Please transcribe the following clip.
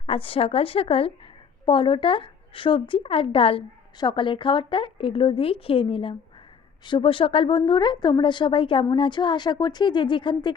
আজ সকাল সকাল পরোটা, সবজি আর ডাল, সকালের খাবারটা এগুলো দিয়েই খেয়ে নিলাম। শুভ সকাল বন্ধুরা, তোমরা সবাই কেমন আছো? আশা করছি যে যেখান থেকে।